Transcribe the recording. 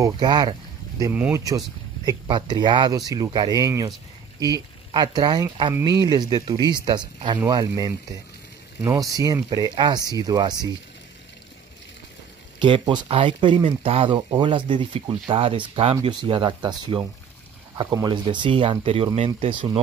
Hogar de muchos expatriados y lugareños y atraen a miles de turistas anualmente. No siempre ha sido así. Quepos ha experimentado olas de dificultades, cambios y adaptación. A como les decía anteriormente, su